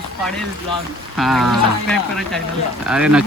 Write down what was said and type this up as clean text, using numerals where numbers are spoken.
पाडेल ब्लॉग. हा. सबस्क्राईब करा चॅनलला. अरे.